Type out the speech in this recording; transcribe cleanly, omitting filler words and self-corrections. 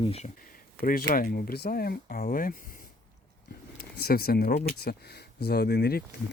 Приїжджаємо, обрізаємо, але це все не робиться за один рік.